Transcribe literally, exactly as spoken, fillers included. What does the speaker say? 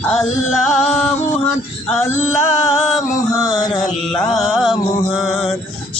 আল্লাহ মহান, আল্লাহ মহান, আল্লাহ মহান।